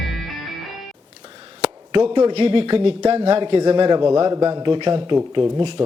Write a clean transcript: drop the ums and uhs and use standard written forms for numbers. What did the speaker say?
Doktor GB Klinik'ten herkese merhabalar. Ben doçent doktor Mustafa.